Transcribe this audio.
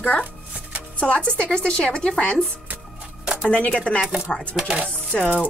So lots of stickers to share with your friends. And then you get the MagnaCards, which are so